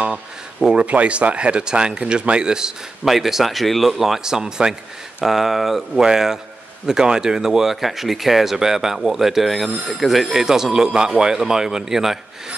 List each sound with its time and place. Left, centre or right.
0.8 s speech: right; by 12.2 s centre